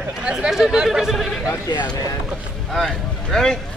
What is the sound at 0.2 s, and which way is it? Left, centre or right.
Speech, centre.